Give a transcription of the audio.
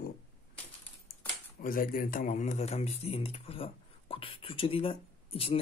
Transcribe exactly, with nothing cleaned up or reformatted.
Bu özelliklerin tamamını zaten biz değindik burada. Kutusu Türkçe değil, içinde.